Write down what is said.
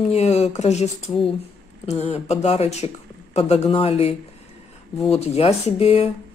Мне к Рождеству подарочек подогнали. Вот, я себе.